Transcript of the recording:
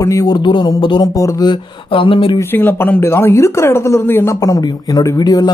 பண்ணி ஒரு தூரம் ரொம்ப தூரம் போகிறது அந்த மாதிரி விஷயங்கள்லாம் பண்ண முடியாது. ஆனால் இருக்கிற இடத்துல இருந்து என்ன பண்ண முடியும்? என்னோட வீடியோ எல்லாம்.